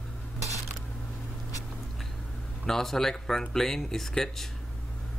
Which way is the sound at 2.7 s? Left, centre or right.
Centre.